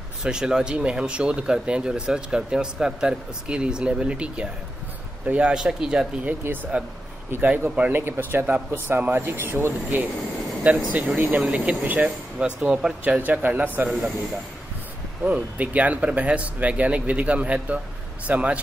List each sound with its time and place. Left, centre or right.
0.2 s speech: centre
5.5 s speech: centre
6.4 s speech: right
10.6 s speech: centre
13.2 s speech: right
15.2 s speech: right